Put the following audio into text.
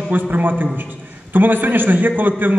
Когось приймати участь. Тому на сьогоднішній день є колективна.